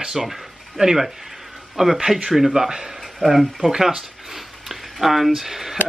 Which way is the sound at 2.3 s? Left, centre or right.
Centre.